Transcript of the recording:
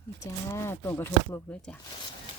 นี่จ้า ต้นกระทกโลกเลยจ้ะ